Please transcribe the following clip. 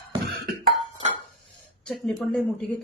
चटणी पण लय मोठी घेतली.